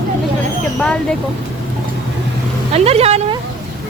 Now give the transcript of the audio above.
મિત્રો, इसके બાલ देखो. અંદર જવાનું હે.